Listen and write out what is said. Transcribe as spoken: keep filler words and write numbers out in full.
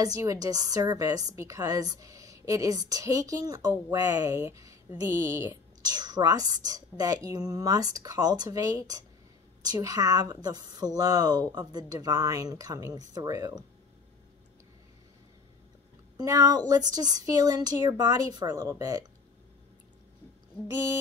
Does you a disservice because it is taking away the trust that you must cultivate to have the flow of the divine coming through. Now, let's just feel into your body for a little bit. The